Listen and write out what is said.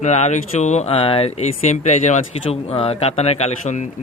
আপনারা আরও কিছু এই সেম প্রাইজের মাঝে কিছু কাতানের কালেকশন।